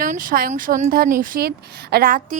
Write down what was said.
সায়ং সন্ধ্যা নিশীথ রাতি।